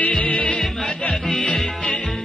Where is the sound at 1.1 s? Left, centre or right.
Centre.